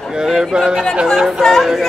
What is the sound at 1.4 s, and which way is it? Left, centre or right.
Music, centre.